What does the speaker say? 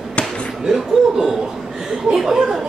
レコード。レコード。